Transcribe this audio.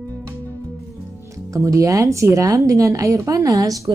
Kemudian siram dengan air panas.